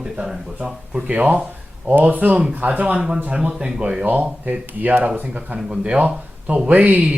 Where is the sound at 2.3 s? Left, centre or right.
Right.